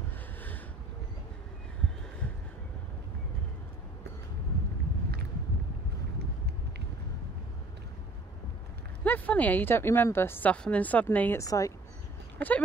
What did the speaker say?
Isn't it funny how you don't remember stuff and then suddenly it's like, I don't